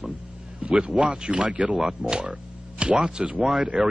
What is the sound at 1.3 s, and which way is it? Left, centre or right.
Speech, right.